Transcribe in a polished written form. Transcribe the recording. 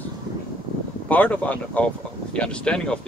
Part of the understanding of